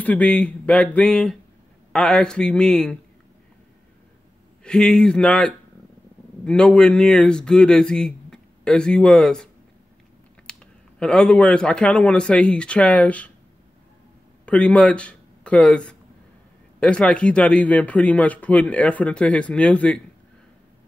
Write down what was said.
To be back then, I actually mean he's not nowhere near as good as he was. In other words, I kind of want to say he's trash, pretty much, because it's like he's not even pretty much putting effort into his music.